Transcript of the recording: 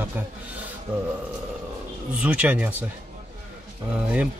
Звучаниясы.